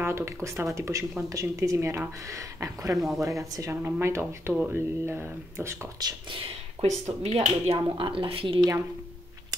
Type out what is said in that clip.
Che costava tipo 50 centesimi, è ancora nuovo, ragazzi, cioè non ho mai tolto lo scotch. Questo via, lo diamo alla figlia.